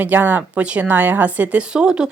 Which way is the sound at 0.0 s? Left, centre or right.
Right.